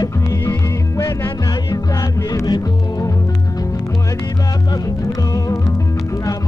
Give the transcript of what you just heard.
Kwena naisa myebeko mwaliba pa mufulo.